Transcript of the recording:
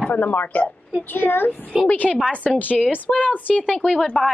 From the market? Juice. We could buy some juice. What else do you think we would buy?